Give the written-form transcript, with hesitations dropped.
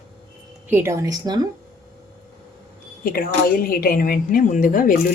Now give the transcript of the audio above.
Heat అవనిస్తున్నాను. ఇక్కడ oil heat అయిన వెంటనే ముందుగా వెల్లుల్లి.